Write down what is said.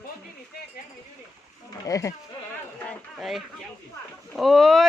เออ ไป โอ้